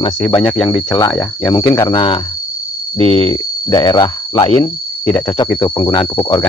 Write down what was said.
Masih banyak yang dicela ya. Ya mungkin karena di daerah lain tidak cocok itu penggunaan pupuk organik.